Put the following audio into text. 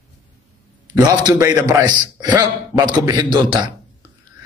You have to pay the price. Xoog baad ku bixin doontaa.